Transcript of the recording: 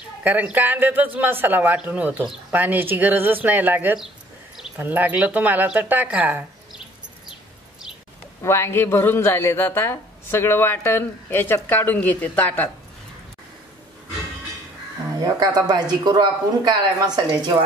कारण कांद्यातच मसाला वाटून होतो, पाण्याची गरजच नाही लागत. पण लागलं तुम्हाला तर टाका. वांगे भरून झालेत, आता सगळं वाटण याच्यात काढून घेते ताटात. आता भाजी करू आपण काळ्या मसाल्याची.